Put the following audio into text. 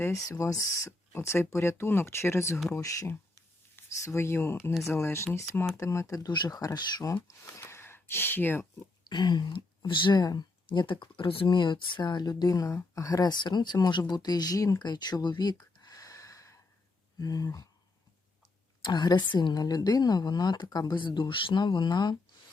Десь у вас оцей порятунок через гроші. Свою незалежність матимете дуже хорошо. Ще вже, я так розумію, ця людина агресор, ну, це може бути і жінка, і чоловік. Агресивна людина, вона така бездушна, вона.